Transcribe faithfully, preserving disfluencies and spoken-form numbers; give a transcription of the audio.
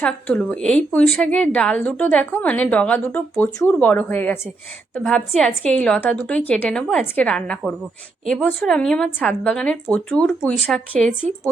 শাক তুলবো। এই পুঁই শাকের ডাল দুটো দেখো, মানে ডগা দুটো প্রচুর বড় হয়ে গেছে। তো ভাবছি আজকে এই লতা দুটোই কেটে নেবো, আজকে রান্না করব। এবছর আমি আমার ছাদ বাগানের প্রচুর পুঁই শাক খেয়েছি।